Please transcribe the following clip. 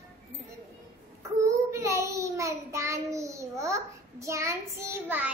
खूब लड़ी मर्दानी वो झांसी।